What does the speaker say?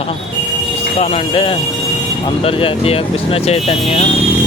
ISKCON అంటే అంతర్జాతీయ కృష్ణ చైతన్య.